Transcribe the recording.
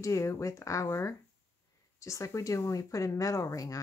Do with our, just like we do when we put a metal ring on.